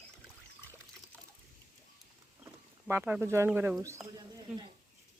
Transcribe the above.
বাটা একটু জয়েন করে বস।